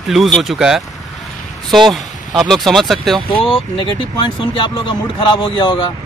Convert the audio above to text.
Loose हो चुका है। सो आप लोग समझ सकते हो। तो नेगेटिव पॉइंट सुन के आप लोगों का मूड खराब हो गया होगा।